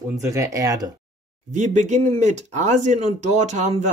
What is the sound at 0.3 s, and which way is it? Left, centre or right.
Speech, centre.